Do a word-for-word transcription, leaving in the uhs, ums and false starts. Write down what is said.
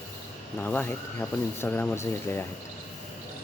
नावं आहेत हे आपण इंस्टाग्रामवरचे घेतलेले आहेत.